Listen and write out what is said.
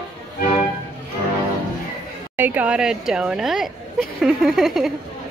I got a donut.